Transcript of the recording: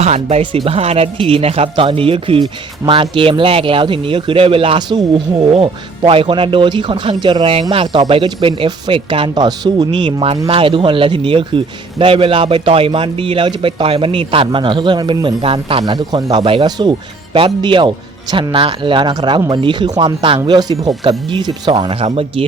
ผ่านไป 15 นาทีนะครับ ตอนนี้ก็คือมาเกมแรกแล้วทีนี้ก็คือได้เวลาสู้โอ้โห ปล่อยโคนาโดที่ค่อนข้างจะแรงมากต่อไปก็จะเป็นเอฟเฟกต์การต่อสู้นี่มันมากเลยทุกคนแล้วทีนี้ก็คือได้เวลาไปต่อยมันดีแล้วจะไปต่อยมันนี่ตัดมันเหรอทุกคนมันเป็นเหมือนการตัดนะทุกคนต่อไปก็สู้แป๊บเดียวชนะแล้วนะครับผมวันนี้คือความต่างเวล 16 กับ 22 นะครับเมื่อกี้